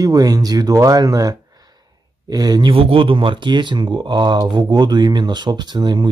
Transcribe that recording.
Индивидуальное, не в угоду маркетингу, а в угоду именно собственной мысли.